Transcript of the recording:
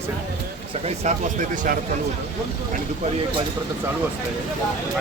सकाळी 7 वाजता इथे शार्प चालू होतं आणि दुपारी 1 वाजेपर्यंत चालू असतं.